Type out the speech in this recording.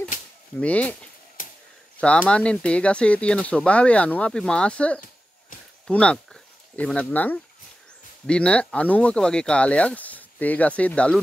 මේ සාමාන්‍යයෙන් තේ ගසේ තියෙන ස්වභාවය අනුව අපි මාස 3ක් එහෙම නැත්නම් දින 90ක වගේ කාලයක් තේ ගසේ දළු.